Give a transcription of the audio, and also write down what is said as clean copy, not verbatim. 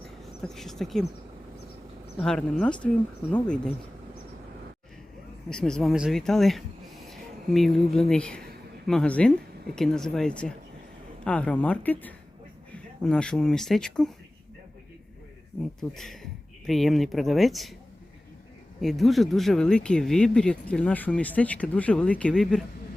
Так що з таким гарним настроєм в новий день. Ось ми з вами завітали в мій улюблений магазин, який називається Агромаркет у нашому містечку. І тут приємний продавець. І дуже-дуже великий вибір, як для нашого містечка, дуже великий вибір.